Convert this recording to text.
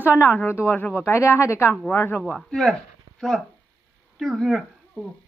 算账时候多是不？白天还得干活是不？对，是，这个。